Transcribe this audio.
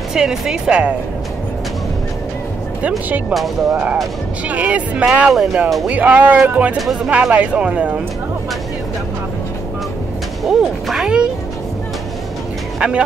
Tennessee side. Them cheekbones though. She is smiling though. We are going to put some highlights on them. I hope my kids got popping cheekbones. Ooh, right? I mean, I